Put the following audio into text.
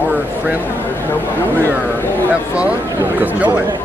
We're friendly. We are have fun. We enjoy it.